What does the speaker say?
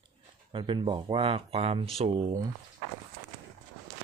มันเป็นบอกว่าความสูง